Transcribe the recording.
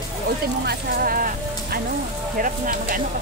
Ultimo nga sa ano, hirap nga mag-ano.